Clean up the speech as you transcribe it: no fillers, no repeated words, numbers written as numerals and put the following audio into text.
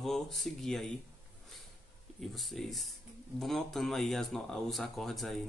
Vou seguir aí e vocês vão notando aí os acordes aí.